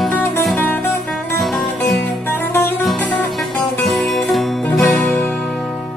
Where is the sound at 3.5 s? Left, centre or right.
Centre.